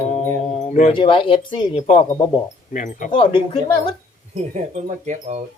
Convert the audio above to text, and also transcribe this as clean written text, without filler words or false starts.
โดยที่ว่า FC นี่พ่อก็บ่บอก แม่นครับ พ่อดึงขึ้นมาหมด เพิ่นมาเก็บเอา